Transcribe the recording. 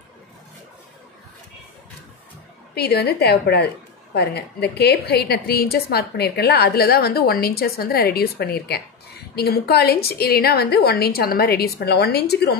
இப்போ இது வந்து தேவைப்படாது. பாருங்கள், இந்த கேப் ஹைட் நான் 3 இன்ச்சஸ் மார்க் பண்ணியிருக்கேன்ல, அதில் தான் வந்து 1 இன்ச்சஸ் வந்து நான் ரெடியூஸ் பண்ணியிருக்கேன். நீங்கள் 3/4 இன்ச் இல்லைன்னா வந்து 1 இன்ச் அந்த மாதிரி ரெடியூஸ் பண்ணலாம். 1 இன்ச்சுக்கு ரொம்ப